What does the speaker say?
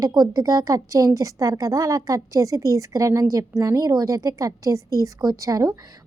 అంటే కొద్దిగా కట్ చేయించిస్తారు కదా, అలా కట్ చేసి తీసుకురండి అని చెప్తున్నాను. ఈ రోజైతే కట్ చేసి తీసుకొచ్చారు.